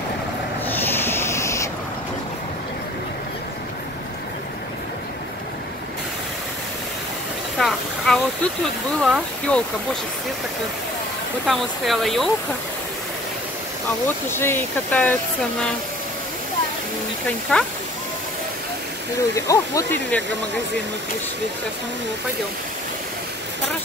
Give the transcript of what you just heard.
Так, а вот тут вот была елка. Боже, свет такой. Вот там вот стояла елка. А вот уже и катаются на коньках люди. О, вот и Лего магазин мы пришли. Сейчас мы в него пойдем. Хорошо.